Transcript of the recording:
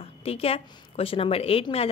ठीक है, question number 8 में आ।